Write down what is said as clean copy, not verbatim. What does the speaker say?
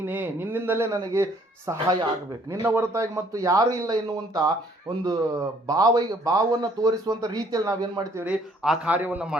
ನಿನ್ನಿಂದಲೇ ನನಗೆ ಸಹಾಯ ಆಗಬೇಕು, ನಿನ್ನ ಹೊರತಾಗಿ ಮತ್ತು ಯಾರೂ ಇಲ್ಲ ಎನ್ನುವಂಥ ಒಂದು ಭಾವವನ್ನು ತೋರಿಸುವಂಥ ರೀತಿಯಲ್ಲಿ ನಾವೇನು ಮಾಡ್ತೀವಿ ರೀ, ಆ ಕಾರ್ಯವನ್ನು.